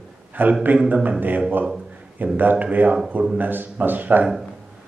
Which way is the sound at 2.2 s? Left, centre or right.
Right.